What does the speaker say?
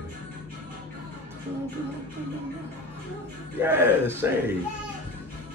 Yeah, Shay.